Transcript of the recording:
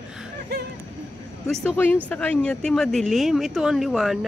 Gusto ko yung sa kanya, ti madilim. Ito ang liwanag.